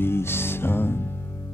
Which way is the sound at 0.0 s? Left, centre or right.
Left.